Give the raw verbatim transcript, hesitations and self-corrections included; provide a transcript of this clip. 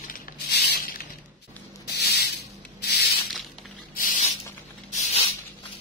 (no speech)